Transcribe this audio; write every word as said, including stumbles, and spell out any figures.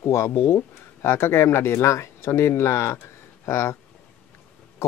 Của bố à, các em là để lại, cho nên là à,